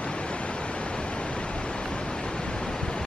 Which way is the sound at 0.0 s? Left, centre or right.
Left.